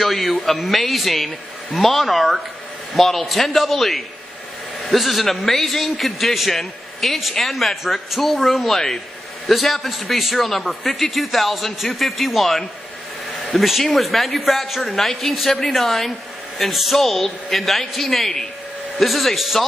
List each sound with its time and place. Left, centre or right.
0.0 s a man's voice: centre